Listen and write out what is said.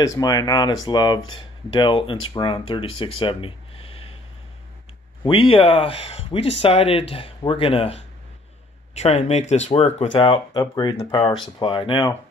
Is my not as loved Dell Inspiron 3670. We decided we're gonna try and make this work without upgrading the power supply. Now,